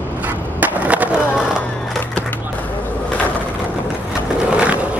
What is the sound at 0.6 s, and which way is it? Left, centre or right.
Skateboard, centre.